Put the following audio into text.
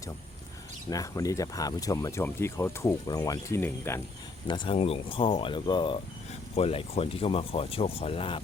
ชม นะวันนี้จะพาผู้ชมมาชมที่เขาถูกรางวัลที่หนึ่งกันนะทั้งหลวงพ่อแล้วก็ คนหลายคนที่เขามาขอโชคขอลาภ